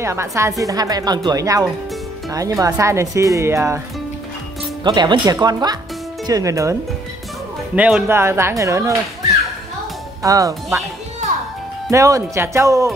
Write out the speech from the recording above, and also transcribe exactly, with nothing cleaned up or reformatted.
Bạn San Si hai bạn bằng tuổi nhau. Đấy, nhưng mà San này Si thì uh, có vẻ vẫn trẻ con quá, chưa người lớn. Neon ra dáng người lớn hơn. Ờ, bạn Neon trẻ trâu.